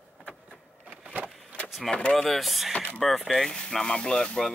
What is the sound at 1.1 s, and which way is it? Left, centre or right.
Vehicle, right.